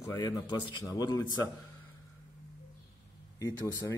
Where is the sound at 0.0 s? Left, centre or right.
Centre.